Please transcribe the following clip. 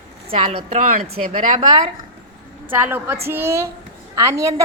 ચાલો, ત્રણ છે, બરાબર. ચાલો, પછી આની અંદર.